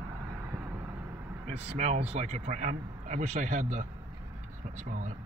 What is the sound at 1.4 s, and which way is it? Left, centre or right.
Speech, right.